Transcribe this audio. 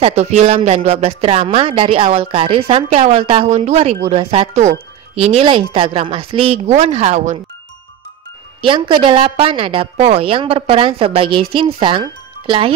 Satu film dan 12 drama dari awal karir sampai awal tahun 2021. Inilah Instagram asli Kwon Haeun. Yang kedelapan ada Po yang berperan sebagai Shin Sang, lahir